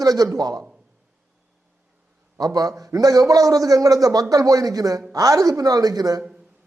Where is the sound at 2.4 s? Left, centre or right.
Right.